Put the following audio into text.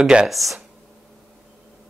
Guess.